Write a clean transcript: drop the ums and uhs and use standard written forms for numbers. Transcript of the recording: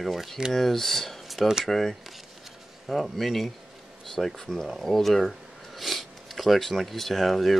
Martinez, Beltre, oh, Mini. It's like from the older collection, like used to have. They